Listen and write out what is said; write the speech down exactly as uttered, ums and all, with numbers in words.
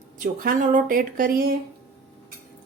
ચોખાનો લોટ એડ કરીએ.